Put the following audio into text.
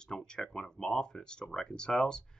Don't check one of them off and it still reconciles.